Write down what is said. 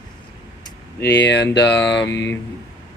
And